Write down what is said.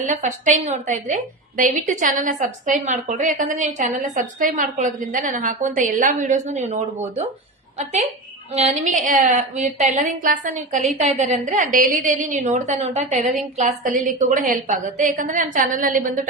First time ನೋಡ್ತಾ ಇದ್ರೆ ದಯವಿಟ್ಟು ಚಾನಲ್ನ ಸಬ್ಸ್ಕ್ರೈಬ್ ಮಾಡ್ಕೊಳ್ರಿ. ಯಾಕಂದ್ರೆ ನೀವು ಚಾನಲ್ನ ಸಬ್ಸ್ಕ್ರೈಬ್ ಮಾಡ್ಕೊಳ್ಳೋದ್ರಿಂದ ನಾನು ಹಾಕುವಂತ ಎಲ್ಲಾ ವಿಡಿಯೋಸ್ನು ನೀವು ನೋಡ್ಬೋದು. ಮತ್ತೆ ನಿಮಗೆ ಟೈಲರಿಂಗ್ ಕ್ಲಾಸ್ ನೀವು ಕಲಿತಾ ಇದ್ದಾರೆ ಅಂದ್ರೆ ಡೈಲಿ ಡೈಲಿ ನೀವು ನೋಡ್ತಾ ನೋಡ್ತಾ ಟೈಲರಿಂಗ್ ಕ್ಲಾಸ್ ಕಲೀಲಿಕ್ಕೂ ಕೂಡ ಹೆಲ್ಪ್ ಆಗುತ್ತೆ. ಯಾಕಂದ್ರೆ ನಮ್ಮ ಚಾನಲ್ ನಲ್ಲಿ ಬಂದು.